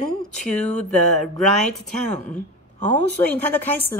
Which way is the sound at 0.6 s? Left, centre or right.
Left.